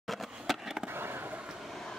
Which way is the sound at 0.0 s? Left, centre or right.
Centre.